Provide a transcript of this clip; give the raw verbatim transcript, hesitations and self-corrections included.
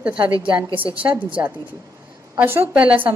तथा विज्ञान की शिक्षा दी जाती थी। अशोक पहला।